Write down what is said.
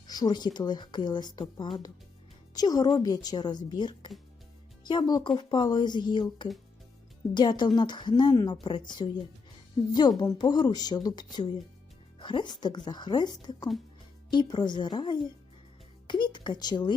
Шурхіт легкий листопаду, чи гороб'ячі розбірки, яблуко впало із гілки, дятел натхненно працює, дзьобом по груші лупцює, хрестик за хрестиком і прозирає, квітка чи.